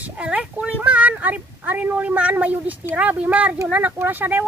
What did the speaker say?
Eleh ku limaan, ari nu limaan mah Yudhistira, Bima, Arjuna, Nakula, Sadewa.